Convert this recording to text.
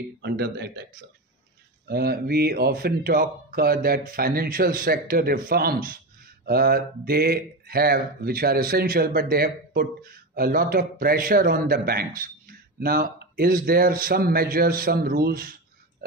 under that act, sir. We often talk that financial sector reforms, they have, which are essential, but they have put a lot of pressure on the banks. Now, is there some measures, some rules